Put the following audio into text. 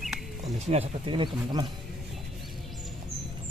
Kondisinya seperti ini teman-teman.